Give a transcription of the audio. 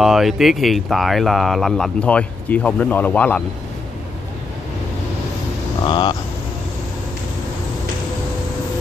Thời tiết hiện tại là lạnh lạnh thôi, chứ không đến nỗi là quá lạnh. Đó.